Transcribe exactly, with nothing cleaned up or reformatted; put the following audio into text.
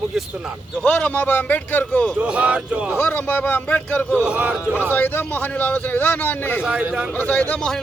ముగిస్తున్నాను. జోహార్ రమాబాయి అంబేద్కర్ కు. జోహార్, జోహార్. జోహార్ రమాబాయి అంబేద్కర్ కు. జోహార్, జోహార్. కొనసాగిద్దాం మహనీయుల ఆలోచన విధానాన్ని. కొనసాగిద్దాం. కొనసాగిద్దాం మహనీయుల.